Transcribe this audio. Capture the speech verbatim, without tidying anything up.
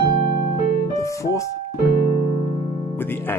The fourth with the A.